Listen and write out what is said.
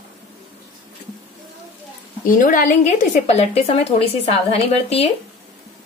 इनो डालेंगे तो इसे पलटते समय थोड़ी सी सावधानी बरतिए।